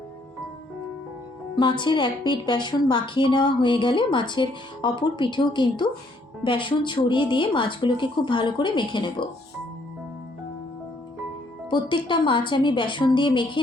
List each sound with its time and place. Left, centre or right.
1.5 s a woman's voice: centre
11.7 s a woman's voice: centre